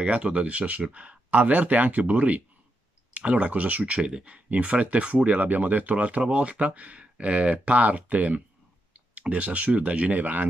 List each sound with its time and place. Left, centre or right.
0.0 s speech: right